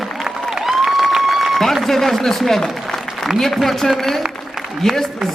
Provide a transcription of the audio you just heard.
Bardzo ważne słowa. Nie płaczemy, jest.